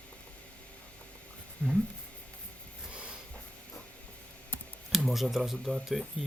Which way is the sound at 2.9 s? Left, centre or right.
Right.